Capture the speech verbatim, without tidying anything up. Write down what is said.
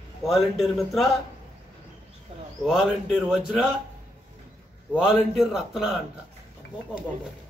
Volunteer Mitra, volunteer Vajra, volunteer Ratna అంట. అబ్బబ్బబ్బబ్బ.